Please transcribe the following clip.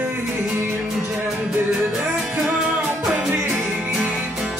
And bitter company.